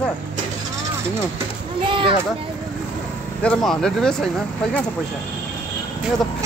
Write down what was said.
किन्नु देखा त, तेरोमा 100 रुपियाँ छैन, खै कहाँ छ पैसा? यो त।